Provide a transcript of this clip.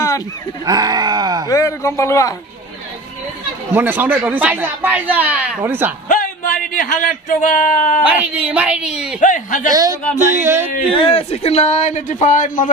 এই গম পালো। মই নেচাওঁ দেই, তহঁতি চা। পাই যা, পাই যা। তহঁতি চা। এই মাৰি দি 1000 টকা। মাৰি দি, মাৰি দি। এই 1000 টকা মাৰি দি। 69, 85 মাজত।